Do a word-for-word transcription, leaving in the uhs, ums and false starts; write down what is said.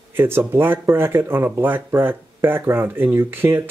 It's a black bracket on a black background, and you can't